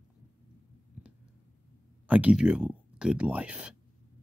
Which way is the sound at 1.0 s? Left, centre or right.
Centre.